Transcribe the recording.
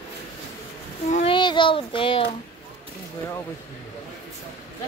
Mommy is over there. We're over here.